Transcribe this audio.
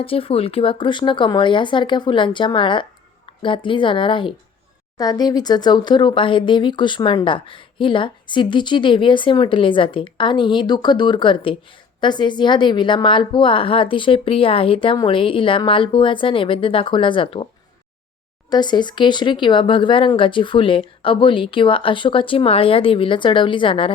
चे फूल किंवा कृष्ण कमळ यासारख्या फुलांच्या माळा घातली जाणार आहे. आता देवीचं चौथं रूप आहे देवी कुष्मांडा. हिला सिद्धीची देवी असे म्हटले जाते आणि ही दुःख दूर करते. तसेच ह्या देवीला मालपुहा हा अतिशय प्रिय आहे, त्यामुळे हिला मालपुह्याचा नैवेद्य दाखवला जातो. तसेच केशरी किंवा भगव्या रंगाची फुले, अबोली किंवा अशोकाची माळ या देवीला चढवली जाणार.